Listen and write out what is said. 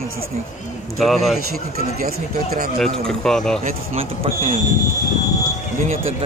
С него. Да. Защитника надясно и той трябва Ето каква, да. Ето в момента пак не е линия. Линията е.